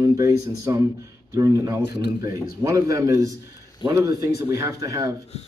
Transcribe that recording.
Nun Beis and some during Nun Aleph and Nun Beis. One of them is, one of the things that we have to have.